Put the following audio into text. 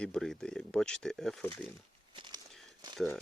Гібриди, як бачите, F1. Так.